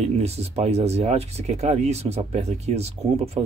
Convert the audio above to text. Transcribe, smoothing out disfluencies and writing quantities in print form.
Nesses países asiáticos, isso aqui é caríssimo, essa peça aqui, eles compram pra